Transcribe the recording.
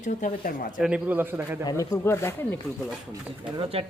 হতে হবে তার মাঝে। এটা নিপুল দর্শক দেখাই দেন। হ্যাঁ, নিপুলগুলো দেখেন, নিপুলগুলো সুন্দর। এটা হচ্ছে।